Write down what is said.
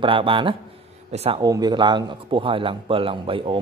ប្រើបានណាដោយសារអូមវាឡើងខ្ពស់ហើយឡើង7ឡើង8អូម។